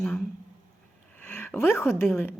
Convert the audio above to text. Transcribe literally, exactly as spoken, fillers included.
Ви ходили.